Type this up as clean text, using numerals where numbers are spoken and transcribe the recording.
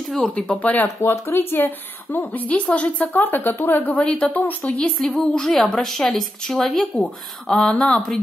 Четвертый по порядку открытия. Ну, здесь ложится карта, которая говорит о том, что если вы уже обращались к человеку на